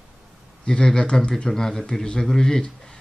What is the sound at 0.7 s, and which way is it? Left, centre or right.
Speech, centre.